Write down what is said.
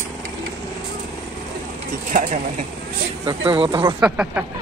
ᱪᱤᱠᱟᱹᱜ ᱠᱟᱱᱟ? ᱥᱚᱠᱛᱚ ᱵᱚᱛᱚᱨ᱾